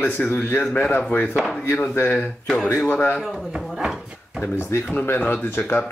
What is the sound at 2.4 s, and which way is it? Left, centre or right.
Speech, centre.